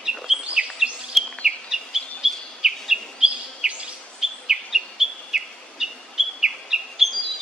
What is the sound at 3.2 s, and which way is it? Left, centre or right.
Bird vocalization, right.